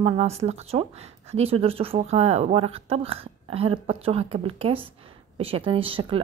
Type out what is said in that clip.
مرة سلقته، خديته درته فوق ورق الطبخ، هربطته هكا بالكاس باش يعطيني الشكل.